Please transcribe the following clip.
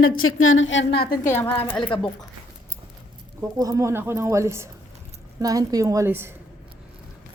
Nag-check nga ng air natin kaya marami alikabok. Kukuha muna ako ng walis. Unahin ko yung walis.